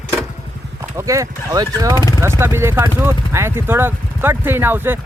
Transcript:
Okay, હવે ચલો રસ્તા બી દેખાડશું. અહીંયાથી થોડોક કટ થઈને આવશે.